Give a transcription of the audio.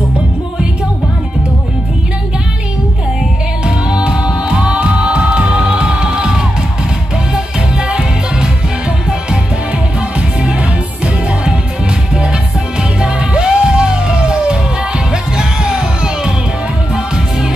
Suot mo'y gawa ni Pitoy, hindi nanggaling kay Eloy. Bonggang inday, bonggang inday, sige lang, sige lang, itaas ang kilay. Let's go!